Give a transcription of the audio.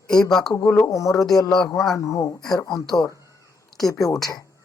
এই বাক্যগুলো ওমর রাদিয়াল্লাহু আনহু এর অন্তর কেঁপে ওঠে।